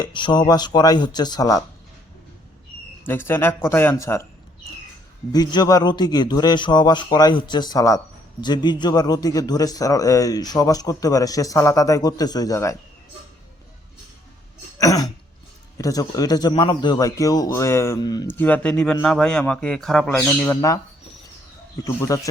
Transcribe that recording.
সহবাস করাই হচ্ছে সালাত। দেখছেন, এক কথায় অ্যান্সার। বীর্য বা রতিকে ধরে সহবাস করাই হচ্ছে সালাত। যে বীর্য বা রতিকে ধরে সহবাস করতে পারে সে সালাত আদায় করতেছে ওই জায়গায়। এটা হচ্ছে মানব দেহ ভাই, কেউ কিবাতে নিবেন না ভাই, আমাকে খারাপ লাইনে নিবেন না, একটু বোঝার।